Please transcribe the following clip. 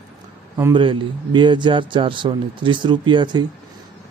અમરેલી 2430 રૂપિયાથી.